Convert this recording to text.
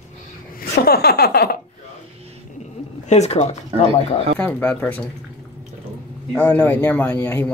His croc, not my croc. I'm kind of a bad person. Oh, no, wait, never mind. Yeah, he won.